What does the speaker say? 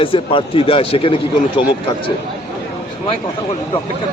ISF প্রার্থী দেয়, সেখানে কি কোনো চমক থাকছে? সময় কথা বলবো, অপেক্ষা।